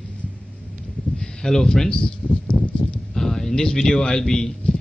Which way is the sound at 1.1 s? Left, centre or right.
Left.